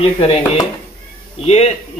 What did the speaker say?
ये करेंगे, ये।